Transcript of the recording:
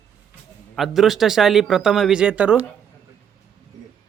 ಅದೃಷ್ಟಶಾಲಿ ಪ್ರಥಮ ವಿಜೇತರು.